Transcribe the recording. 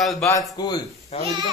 बाद स्कूल।